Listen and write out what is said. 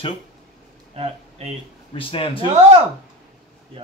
2. At 8. Restand 2. No! Yeah.